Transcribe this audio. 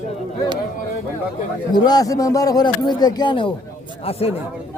বুড়া আছে মেম্বার করে, তুমি দেখিয়া নেও, আছে নি।